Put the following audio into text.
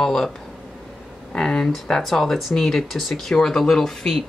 And that's all that's needed to secure the little feet.